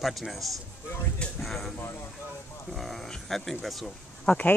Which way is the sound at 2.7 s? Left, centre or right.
Centre.